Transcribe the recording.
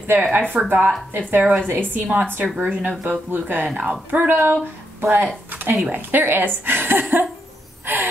I forgot if there was a sea monster version of both Luca and Alberto, but anyway, there is.